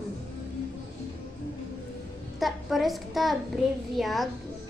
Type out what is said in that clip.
Tá, parece que tá abreviado.